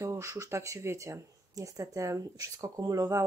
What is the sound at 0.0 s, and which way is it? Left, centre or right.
Speech, right.